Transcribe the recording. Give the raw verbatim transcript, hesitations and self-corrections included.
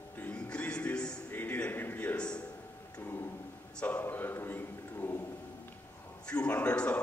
To increase this eighteen M B P S to sub, uh, to, to few hundreds of